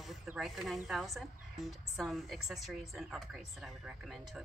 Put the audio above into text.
With the Ryker 9000 and some accessories and upgrades that I would recommend to it.